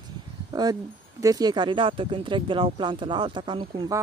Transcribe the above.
De fiecare dată când trec de la o plantă la alta, ca nu cumva.